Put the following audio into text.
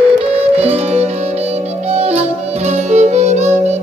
(no speech)